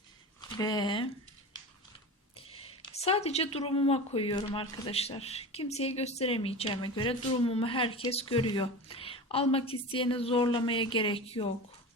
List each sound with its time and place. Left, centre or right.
0.4 s speech: centre
2.5 s speech: centre